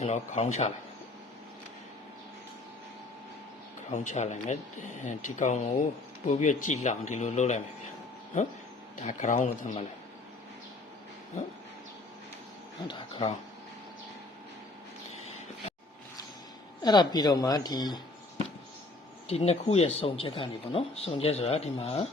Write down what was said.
ကျွန်တော်ခေါင်းချလိုက်ခေါင်းချလိုက်မယ်။ဒီကောင်ကိုပို့ပြီးကြည့်လောက်ဒီလိုလုပ်လိုက်မယ်ဗျာနော်ဒါ ground လို့သတ်မှတ်လိုက်နော်နော်ဒါ ground။ အဲ့ဒါပြီးတော့မှဒီနှစ်ခုရဲ့ဆုံချက်ကနေပေါ့နော်ဆုံချက်ဆိုတာဒီမှာ။